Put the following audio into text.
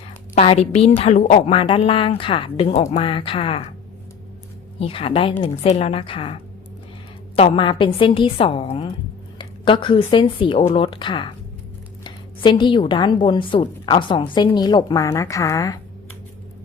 ปลายริบบิ้นทะลุออกมาด้านล่างค่ะ ดึงออกมาค่ะ นี่ค่ะได้หนึ่งเส้นแล้วนะคะ ต่อมาเป็นเส้นที่สองก็คือเส้นสีโอรสค่ะ เส้นที่อยู่ด้านบนสุดเอาสองเส้นนี้หลบมานะคะ